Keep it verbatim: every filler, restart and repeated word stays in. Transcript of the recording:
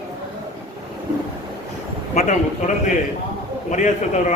மற்றும் தொடர்ந்து மரியாதை செலுத்தவர்களான.